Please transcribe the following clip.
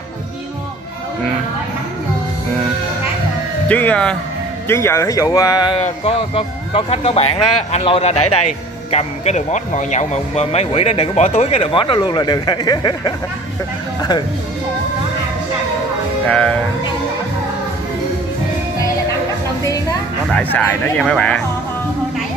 Ừ. Ừ. Chứ giờ ví dụ có khách có bạn đó, anh lôi ra để đây cầm cái remote ngồi nhậu mà mấy quỷ đó đừng có bỏ túi cái remote đó luôn là được. À. Nó đại xài nữa nha mấy bạn.